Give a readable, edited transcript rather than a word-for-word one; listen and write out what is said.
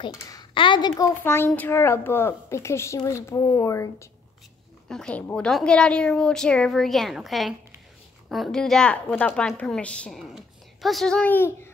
Okay, I had to go find her a book because she was bored. Okay, well, don't get out of your wheelchair ever again, okay? Don't do that without my permission. Plus, there's only